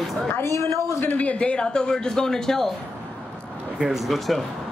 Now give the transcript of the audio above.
I didn't even know it was going to be a date. I thought we were just going to chill. Okay, let's go chill.